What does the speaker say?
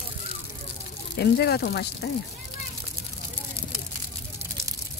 냄새가 더 맛있다.